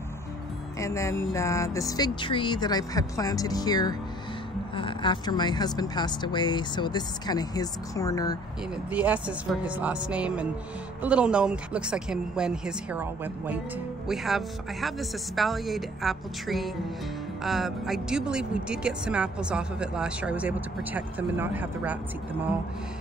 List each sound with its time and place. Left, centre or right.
0.7 s speech: centre
8.9 s speech: centre